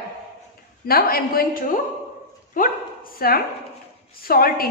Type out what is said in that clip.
Now I am going to put some salt.